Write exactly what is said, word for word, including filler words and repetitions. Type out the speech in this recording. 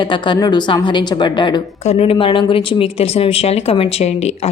కర్ణుడు సంహరించబడ్డాడు. కర్ణుడి మరణం గురించి మీకు తెలిసిన విషయాల్ని కమెంట్ చేయండి.